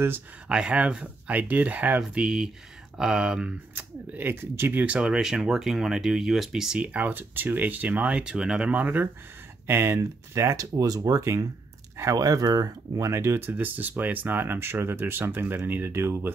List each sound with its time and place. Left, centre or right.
0.5 s speech: centre
3.7 s speech: right; by 6.8 s centre
6.8 s speech: centre; by 10.7 s right
10.8 s speech: right